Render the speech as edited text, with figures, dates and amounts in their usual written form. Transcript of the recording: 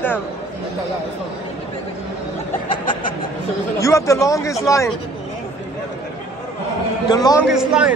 Them. You have the longest line. The longest line.